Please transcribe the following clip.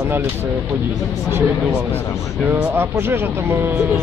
Аналіз подій, що відбувалося. А пожежа там.